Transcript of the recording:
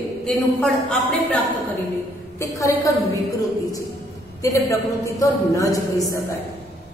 તેનું ફળ આપણે પ્રાપ્ત કરી લઈએ, તે ખરેખર વિકૃતિ છે. તેને પ્રકૃતિ તો ન જ કહી શકાય.